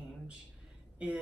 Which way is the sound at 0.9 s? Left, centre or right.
Centre.